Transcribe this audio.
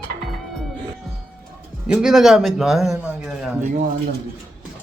Yung ginagamit mo, ano yung mga ginagamit? Hindi ko nga alam.